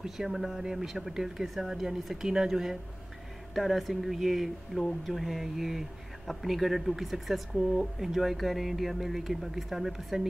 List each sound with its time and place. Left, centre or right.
0.0 s speech: centre